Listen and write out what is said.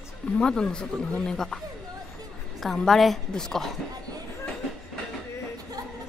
窓の外に骨が。頑張れ、ブスコ。